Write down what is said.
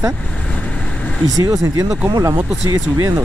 Y sigo sintiendo cómo la moto sigue subiendo.